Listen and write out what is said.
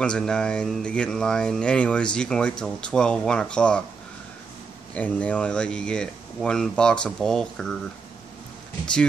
Opens at 9, they get in line. Anyways, you can wait till 12, 1 o'clock, and they only let you get one box of bulk or two.